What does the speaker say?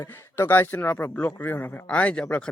તો ગાઈસ, આપણે બ્લોક રહ્યો ને આ જ આપણે.